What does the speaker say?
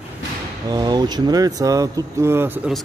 Очень нравится. А тут